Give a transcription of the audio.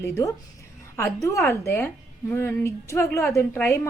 ಇದು. ಅದು ಅಲ್ಲದೆ ನಿಜವಾಗ್ಲೂ ಅದನ್ನು ಟ್ರೈ.